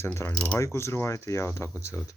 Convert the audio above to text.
Центральну гайку зриваєте, я отак оце от.